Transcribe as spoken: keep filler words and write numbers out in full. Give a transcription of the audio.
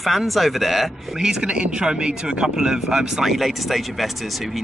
Fans over there. He's going to intro me to a couple of um, slightly later stage investors who he